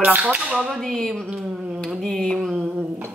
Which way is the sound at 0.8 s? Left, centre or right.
Centre.